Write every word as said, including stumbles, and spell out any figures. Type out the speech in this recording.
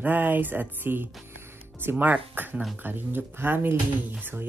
Rice at si si Mark ng Carino Family. So,